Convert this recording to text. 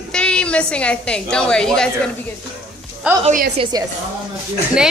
Three missing, I think. Don't worry, you guys are gonna be good. Oh, yes. Name?